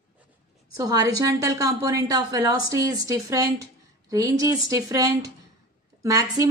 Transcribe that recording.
So horizontal component of velocity is different, range is different, maximum.